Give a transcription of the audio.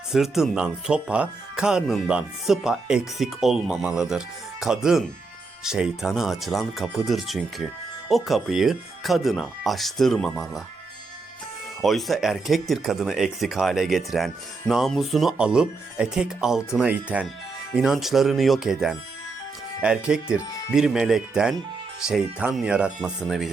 Sırtından sopa, karnından sıpa eksik olmamalıdır. Kadın şeytana açılan kapıdır çünkü. O kapıyı kadına açtırmamalı. Oysa erkektir kadını eksik hale getiren, namusunu alıp etek altına iten, inançlarını yok eden. Erkektir bir melekten şeytan yaratmasını bilen.